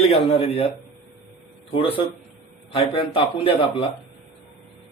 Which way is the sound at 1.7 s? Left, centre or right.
Centre.